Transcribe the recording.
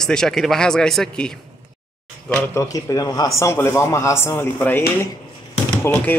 Se deixar que ele vai rasgar isso aqui. Agora eu tô aqui pegando ração, vou levar uma ração ali pra ele. Coloquei